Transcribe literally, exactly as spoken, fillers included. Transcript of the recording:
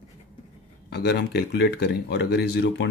अगर हम कैलकुलेट करें और अगर ये ज़ीरो पॉइंट।